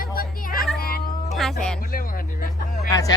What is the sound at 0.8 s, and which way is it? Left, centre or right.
Cat, left.